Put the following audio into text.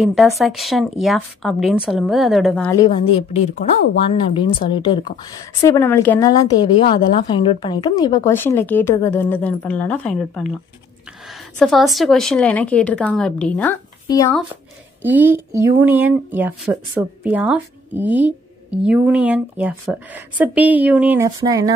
Intersection F அப்படின்னு சொல்லும்போது அதோட வேல்யூ வந்து எப்படி இருக்கும்னா 1 அப்படின்னு சொல்லிட்டு இருக்கும். ஸோ இப்போ நம்மளுக்கு என்னெல்லாம் தேவையோ அதெல்லாம் ஃபைண்ட் அவுட் பண்ணிட்டோம். இப்போ கொஷினில் கேட்டிருக்கிறது வந்து என்ன பண்ணலாம்னா ஃபைண்ட் அவுட் பண்ணலாம். ஸோ ஃபர்ஸ்ட் கொஷினில் என்ன கேட்டிருக்காங்க அப்படின்னா P of E union F. So P of E union F. So P union எஃப்னா என்ன?